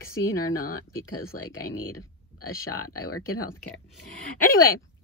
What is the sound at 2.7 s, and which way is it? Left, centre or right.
Speech, left.